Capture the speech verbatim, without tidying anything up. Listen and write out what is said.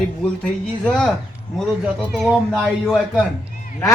ભૂલ થઈ ગઈ છે, હું તો જતો તો ઓમ ના આવી ગયો એકન. ના.